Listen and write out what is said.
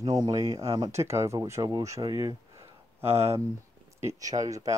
Normally at tickover, which I will show you, it shows about